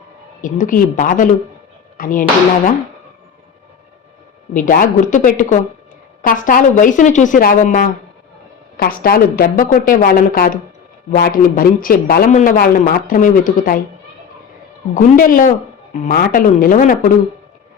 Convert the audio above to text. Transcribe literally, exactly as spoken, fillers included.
ఎందుకు ఈ బాధలు అని అంటున్నావా? బిడ్డా, గుర్తుపెట్టుకో, కష్టాలు వయసును చూసి రావమ్మా. కష్టాలు దెబ్బ కొట్టే వాళ్ళను కాదు, వాటిని భరించే బలమున్న వాళ్ళను మాత్రమే వెతుకుతాయి. గుండెల్లో మాటలు నిలవనప్పుడు.